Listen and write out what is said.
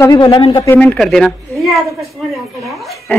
अभी बोला मैंने कहा पेमेंट कर देना। नहीं आया तो कस्टमर यहाँ खड़ा।